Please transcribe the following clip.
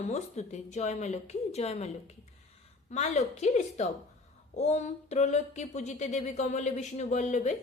নমস্তুতে। জয় মা লক্ষ্মী, জয় মা লক্ষ্মী। মা লক্ষ্মীর স্তব। ওম ত্রৈলোক্যে পূজিতে দেবী কমলে বিষ্ণু বল্লভে।